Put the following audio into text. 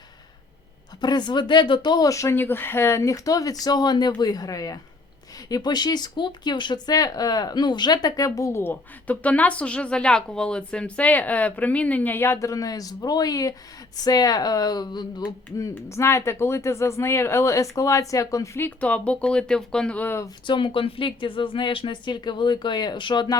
Призведе до того, що ніхто від цього не виграє. І по 6 кубків, що це ну, вже таке було. Тобто нас вже залякували цим. Це примінення ядерної зброї, це, знаєте, коли ти зазнаєш ескалація конфлікту, або коли ти в цьому конфлікті зазнаєш настільки великої, що одна